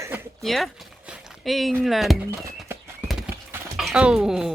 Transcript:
Yeah, England. Oh.